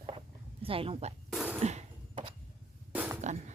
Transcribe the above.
ใส่ลงไป ก่อน